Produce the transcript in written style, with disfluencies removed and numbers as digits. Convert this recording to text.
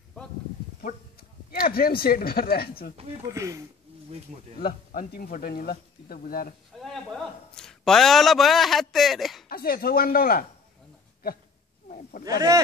यहाँ frame set गरिरहेको छु। ल, अन्तिम फोटो नि, ल, चित्त बुझाएर। भयो, ल, भयो, हात्ते रे। आसे, छौ वान डौला।